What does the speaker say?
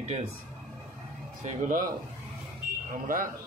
Details, সেগুলো আমরা।